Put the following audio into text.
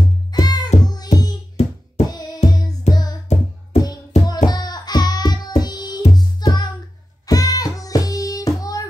Adley is the thing for the Adley song. Adley for.